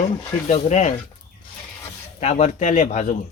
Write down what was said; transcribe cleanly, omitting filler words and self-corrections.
সিদ্ধ করে তারপর তেলে ভাজবো।